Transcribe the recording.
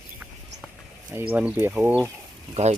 ઈવાની બેહો ગાય.